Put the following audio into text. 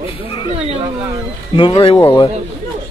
Nu vreau ouă. Nu vrei ouă?